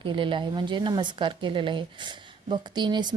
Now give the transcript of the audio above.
केलेला आहे, म्हणजे नमस्कार केलेला आहे. भक्तीने.